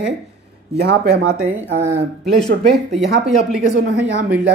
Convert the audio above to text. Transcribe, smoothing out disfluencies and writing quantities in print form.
हैं। यहाँ पे हम आते हैं प्ले स्टोर पे, तो यहाँ पे ये एप्लीकेशन है, यहाँ मिल जाएगा।